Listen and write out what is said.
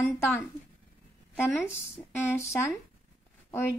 That means sun or.